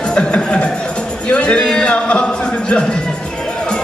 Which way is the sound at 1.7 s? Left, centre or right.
Centre.